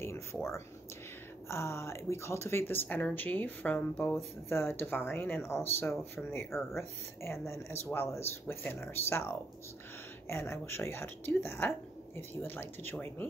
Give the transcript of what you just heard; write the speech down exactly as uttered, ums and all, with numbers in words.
For. Uh, we cultivate this energy from both the divine and also from the earth, and then as well as within ourselves. And I will show you how to do that if you would like to join me.